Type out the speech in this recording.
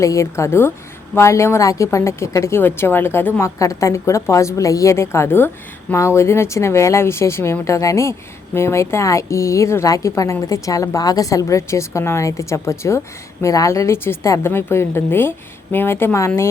అయ్యేది కాదు. వాళ్ళేమో రాఖీ పండగకి ఇక్కడికి వచ్చేవాళ్ళు కాదు, మాకు కడతానికి కూడా పాసిబుల్ అయ్యేదే కాదు. మా వదిన వచ్చిన వేళ విశేషం ఏమిటో కానీ మేమైతే ఈ ఇయర్ రాఖీ పండుగ అయితే చాలా బాగా సెలబ్రేట్ చేసుకున్నామని అయితే చెప్పొచ్చు. మీరు ఆల్రెడీ చూస్తే అర్థమైపోయి ఉంటుంది. మేమైతే మా అన్నయ్య.